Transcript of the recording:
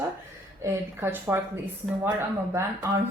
Birkaç farklı ismi var ama ben